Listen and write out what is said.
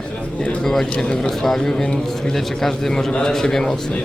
Była dzisiaj we Wrocławiu, więc widać, że każdy może być u siebie mocny.